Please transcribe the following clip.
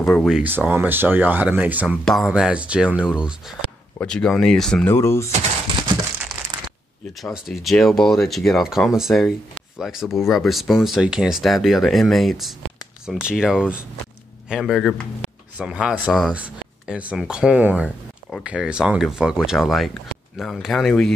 Over week, so I'm gonna show y'all how to make some bomb ass jail noodles. What you gonna need is some noodles, your trusty jail bowl that you get off commissary, flexible rubber spoon so you can't stab the other inmates, some Cheetos, hamburger, some hot sauce, and some corn or carrots. I don't give a fuck what y'all like. Now in county we